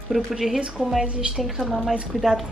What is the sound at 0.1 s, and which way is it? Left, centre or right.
Speech, right.